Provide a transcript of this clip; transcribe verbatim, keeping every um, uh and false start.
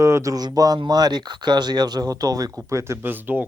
Дружбан Марік каже, я вже готовий купити без.